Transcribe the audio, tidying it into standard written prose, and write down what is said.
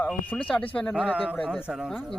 Full satisfy అయినారు మీరైతే ఇప్పుడైతే. అవును సార్, అవును సార్.